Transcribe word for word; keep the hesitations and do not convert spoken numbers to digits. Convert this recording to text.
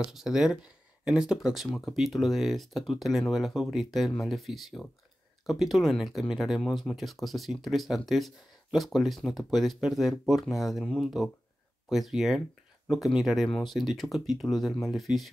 A suceder en este próximo capítulo de esta tu telenovela favorita, El Maleficio. Capítulo en el que miraremos muchas cosas interesantes, las cuales no te puedes perder por nada del mundo. Pues bien, lo que miraremos en dicho capítulo del Maleficio.